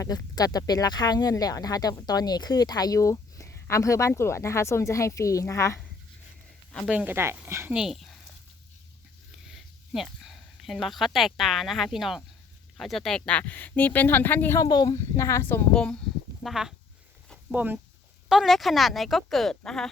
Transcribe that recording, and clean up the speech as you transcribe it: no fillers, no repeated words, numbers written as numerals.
ก็จะเป็นราคาเงินแล้วนะคะ แต่ตอนนี้คือทายุ อำเภอบ้านกรวดนะคะส้มจะให้ฟรีนะคะ เอาเบิ่งก็ได้นี่ เนี่ย เห็นปะเขาแตกตานะคะ พี่น้องเขาจะแตกตา นี่เป็นถอนพันธุ์ที่เขาบ่มนะคะ สมบ่มนะคะ บ่มต้นเล็กขนาดไหนก็เกิดนะคะ